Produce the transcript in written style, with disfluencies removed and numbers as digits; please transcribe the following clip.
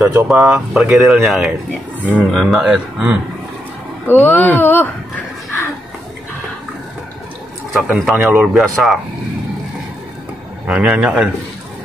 Kita coba pergedelnya guys. Enak guys. Rasa kentangnya luar biasa. Nah, ini enak guys.